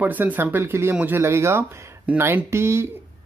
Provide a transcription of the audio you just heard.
Sample के लिए मुझे लगेगा 90।